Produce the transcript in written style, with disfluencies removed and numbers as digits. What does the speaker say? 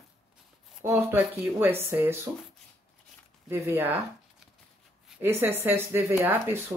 Corto aqui o excesso de EVA. Esse excesso de EVA, pessoal,